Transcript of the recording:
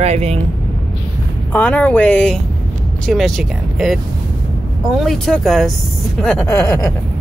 Driving on our way to Michigan. It only took us